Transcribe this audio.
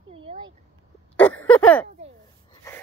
You're like.